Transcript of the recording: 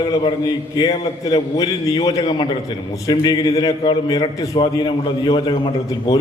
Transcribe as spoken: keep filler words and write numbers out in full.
പറഞ്ഞ് കേരളത്തിലെ ഒരു നിയോജക മണ്ഡലത്തിലും മുസ്ലിം ലീഗിന് ഇതിനേക്കാളും ഇരട്ടി സ്വാധീനമുള്ള നിയോജക മണ്ഡലത്തിൽ പോലും.